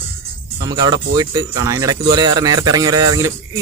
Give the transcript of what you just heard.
നമുക്ക് അവിടെ പോയിട്ട് കാണാം. അതിനിടയ്ക്ക് ഇതുപോലെ വേറെ നേരത്തെ ഇറങ്ങി വരെ ഏതെങ്കിലും.